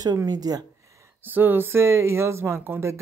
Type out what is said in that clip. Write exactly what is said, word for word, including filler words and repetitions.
Media. So say im husband come.